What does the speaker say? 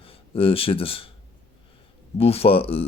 şeydir. Bu.